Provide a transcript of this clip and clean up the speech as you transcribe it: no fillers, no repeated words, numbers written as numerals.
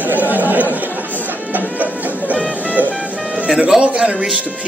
And it all kind of reached a peak.